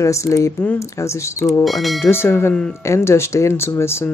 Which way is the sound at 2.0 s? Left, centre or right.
Left.